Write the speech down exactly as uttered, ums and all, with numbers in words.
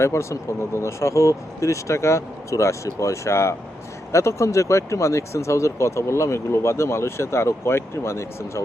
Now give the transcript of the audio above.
Percent প্রণোদনা সহ তিরিশ টাকা চুরাশি পয়সা। এতক্ষণ যে কয়েকটি মানি এক্সচেঞ্জ হাউসের কথা বললাম, এগুলো বাদে মালয়েশিয়াতে আরও কয়েকটি money exchange house.